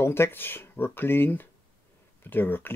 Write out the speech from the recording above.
Contacts were clean, but they were clean.